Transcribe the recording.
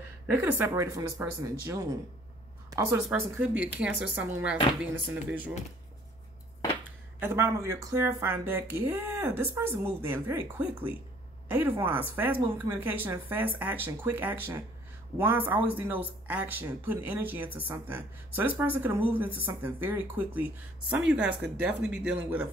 They could have separated from this person in June. Also, this person could be a Cancer, Sun, Moon, Rising, Venus individual. At the bottom of your clarifying deck, yeah, this person moved in very quickly. Eight of Wands, fast moving communication, fast action, quick action. Wands always denotes action, putting energy into something. So this person could have moved into something very quickly. Some of you guys could definitely be dealing with a